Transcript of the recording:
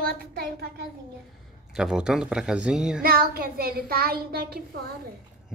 O outro tá indo pra casinha. Tá voltando pra casinha? Não, quer dizer, ele tá indo aqui fora.